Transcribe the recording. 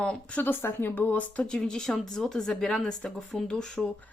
Przedostatnio było 190 zł zabierane z tego funduszu.